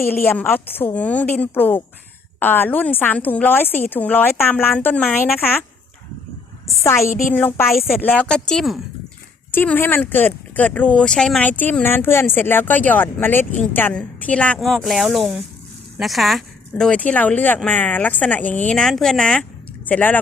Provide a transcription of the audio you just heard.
สี่เหลี่ยมเอาถุงดินปลูก รุ่น3ถุงร้อย4ถุงร้อยตามร้านต้นไม้นะคะ ใส่ดินลงไปเสร็จแล้วก็จิ้ม จิ้มให้มันเกิดรูใช้ไม้จิ้มนะเพื่อนเสร็จแล้วก็หยอดเมล็ดอิงจันทร์ที่รากงอกแล้วลง นะคะ โดยที่เราเลือกมาลักษณะอย่างนี้นะเพื่อนนะ เสร็จแล้วเรา